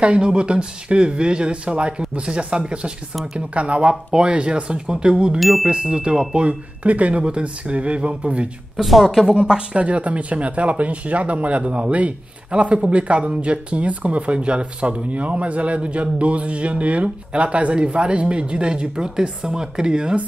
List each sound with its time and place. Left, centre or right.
0.0 s speech: right
5.4 s music: centre
5.7 s speech: right
8.7 s speech: centre
9.0 s speech: centre
9.8 s speech: right